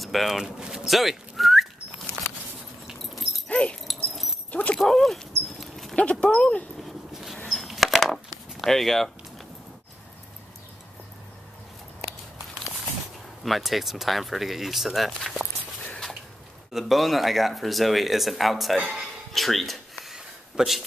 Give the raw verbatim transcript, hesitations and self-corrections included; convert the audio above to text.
Bone. Zoe! Hey! Do you want your bone? You want your bone? There you go. Might take some time for her to get used to that. The bone that I got for Zoe is an outside treat, but she